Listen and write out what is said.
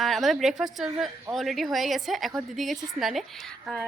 আর আমাদের breakfast already হয়ে গেছে, এখন দিদি গেছে স্নানে। আর